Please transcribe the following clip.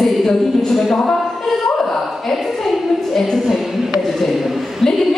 Dirty Picture में कहा था, it is all about entertainment, entertainment, entertainment. लेकिन।